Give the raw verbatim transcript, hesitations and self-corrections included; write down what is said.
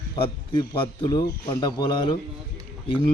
పత్తి పత్తులు, పంట పొలాలు, ఇండ్లు.